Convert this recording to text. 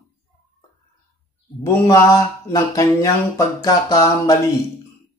Bunga ng kanyang pagkakamali.